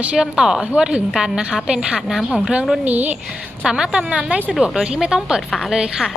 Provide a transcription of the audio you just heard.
เชื่อมต่อทั่วถึงกันนะคะ เป็นถาดน้ำของเครื่องรุ่นนี้ สามารถเติมน้ำได้สะดวกโดยที่ไม่ต้องเปิดฝาเลยค่ะ